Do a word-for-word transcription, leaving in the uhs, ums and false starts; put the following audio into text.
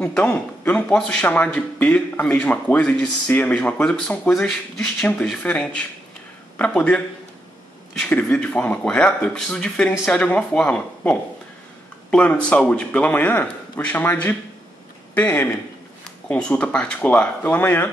Então, eu não posso chamar de P a mesma coisa e de C a mesma coisa, porque são coisas distintas, diferentes. Para poder escrever de forma correta, eu preciso diferenciar de alguma forma. Bom, plano de saúde pela manhã, vou chamar de P M. Consulta particular pela manhã,